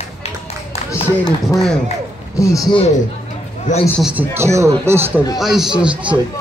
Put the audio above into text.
Shannon Brown, he's here. License to kill, Mr. License to